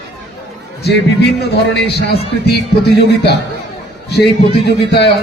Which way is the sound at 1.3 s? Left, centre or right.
Left.